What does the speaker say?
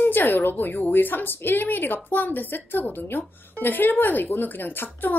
심지어 여러분 이 오일 31ml가 포함된 세트거든요. 그냥 힐보에서 이거는 그냥 작정하고